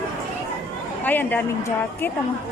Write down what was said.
Ay, ang daming jacket.